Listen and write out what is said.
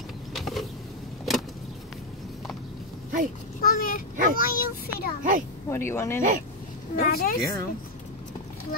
Hey. Mommy, I want you to feed them. Hey. What do you want in it? Don't scare 'em.